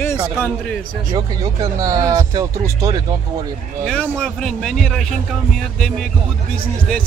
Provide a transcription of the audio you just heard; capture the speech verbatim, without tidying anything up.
Yes, countries. Yes. You, you can uh, tell true story, don't worry. Uh, Yeah, my friend, many Russian come here, they make a good business. They